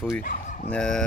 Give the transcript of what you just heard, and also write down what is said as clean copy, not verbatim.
Swój.